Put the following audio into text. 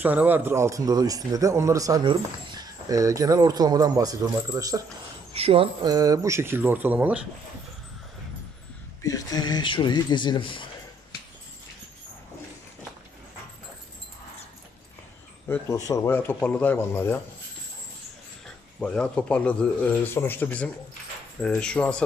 Tane vardır altında da üstünde de. Onları saymıyorum. Genel ortalamadan bahsediyorum arkadaşlar. Şu an bu şekilde ortalamalar. Bir de şurayı gezelim. Evet dostlar, bayağı toparladı hayvanlar ya. Bayağı toparladı. Sonuçta bizim şu an